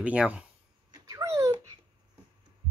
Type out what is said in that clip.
Với nhau.